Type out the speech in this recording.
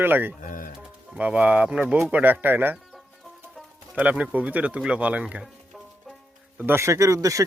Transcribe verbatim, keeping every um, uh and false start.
লাগে? হ্যাঁ। বাবা, আপনার বউ কটা, একটাই না? তাহলে আপনি কবিতর এতগুলো পালেন কে? তো দর্শকের উদ্দেশ্যে।